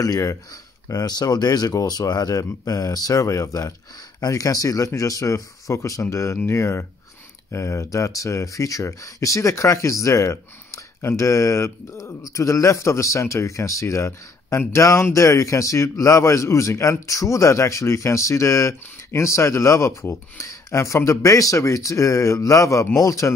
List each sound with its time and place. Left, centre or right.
0.0 s speech: left
0.8 s speech: left